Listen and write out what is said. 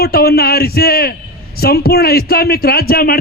ಬಾವುಟವನ್ನು ಹಾರಿಸಿ ಸಂಪೂರ್ಣ ಇಸ್ಲಾಮಿಕ್ ರಾಜ್ಯ.